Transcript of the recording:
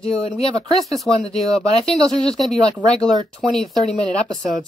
Do, and we have a Christmas one to do, but I think those are just going to be like regular 20 to 30 minute episodes.